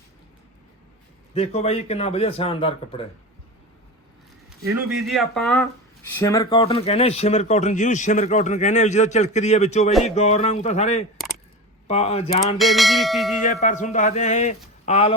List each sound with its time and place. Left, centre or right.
1.3 s speech: centre
4.4 s speech: centre
12.5 s church bell: centre
13.4 s speech: left